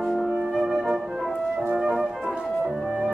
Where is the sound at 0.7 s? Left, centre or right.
Centre.